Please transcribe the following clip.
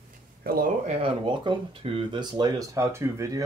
Hello and welcome to this latest how-to video.